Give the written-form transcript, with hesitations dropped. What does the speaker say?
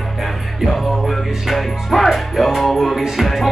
Your hoe will get slayed. Your hoe will get slayed.